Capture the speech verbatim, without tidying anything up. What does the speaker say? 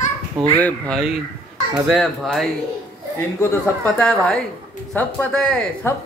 ओए भाई, अबे भाई इनको तो सब पता है भाई, सब पता है, सब।